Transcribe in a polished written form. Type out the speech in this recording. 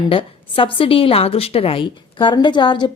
2. സബ്സിഡിയിൽ ആകൃഷ്ടരായി current charge.